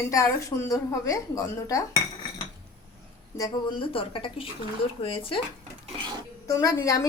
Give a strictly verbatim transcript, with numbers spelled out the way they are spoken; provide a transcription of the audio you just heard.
এটা আরও সুন্দর হবে গন্ধটা। দেখো বন্ধু, তরকাটা কি সুন্দর হয়েছে। তোমরা নিরামিষ।